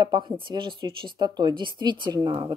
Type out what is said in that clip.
Пахнет свежестью и чистотой. Действительно, вот.